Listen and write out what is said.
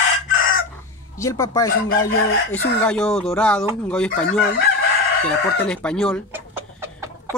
Y el papá es un gallo dorado, un gallo español, que le aporta el español.